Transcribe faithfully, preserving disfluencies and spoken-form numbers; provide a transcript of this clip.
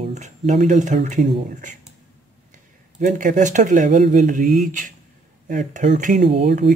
Nominal thirteen volt. When capacitor level will reach at thirteen volt, we